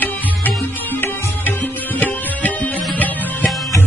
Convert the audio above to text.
(no speech)